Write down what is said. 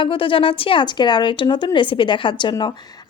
স্বাগত জানাচ্ছি আজকের আরও একটা নতুন রেসিপি দেখার জন্য।